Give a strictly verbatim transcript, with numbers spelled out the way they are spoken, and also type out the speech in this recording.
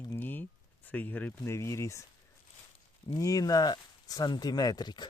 Дні цей гриб не виріс ні на сантиметрик.